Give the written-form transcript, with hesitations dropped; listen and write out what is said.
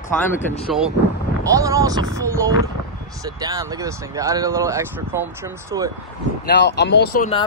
Climate control. All in all, it's a full load sedan. Look at this thing. They added a little extra chrome trims to it. Now, I'm also not